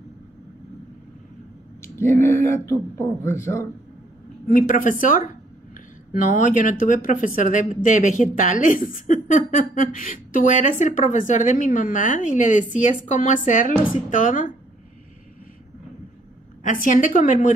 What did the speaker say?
¿Quién era tu profesor? ¿Mi profesor? No, yo no tuve profesor de vegetales. Tú eras el profesor de mi mamá y le decías cómo hacerlos y todo. Hacían de comer muy